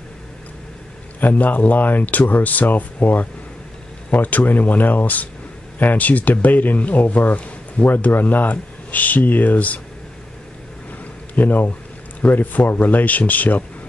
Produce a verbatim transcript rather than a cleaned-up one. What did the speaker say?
and not lying to herself or or to anyone else. And she's debating over whether or not she is, you know, ready for a relationship.